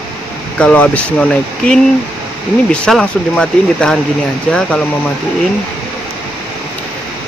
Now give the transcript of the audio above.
Kalau habis ngonekin ini bisa langsung dimatiin, ditahan gini aja kalau mau matiin.